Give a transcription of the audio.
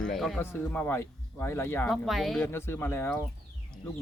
ก็ซื้อมาไว้หลายอย่าง ล็อกไว้ วงเดือนก็ซื้อมาแล้ว ลูก